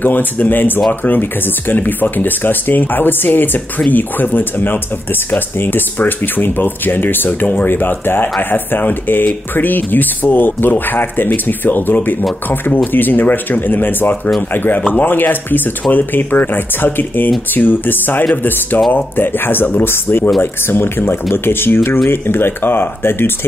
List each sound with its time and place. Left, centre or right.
0.0 s speech: left